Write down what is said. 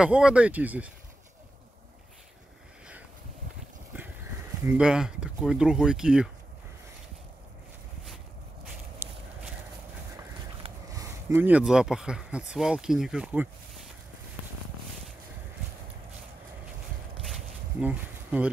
Пирогова дойти здесь? Да, такой другой Киев. Ну нет запаха от свалки никакой. Ну,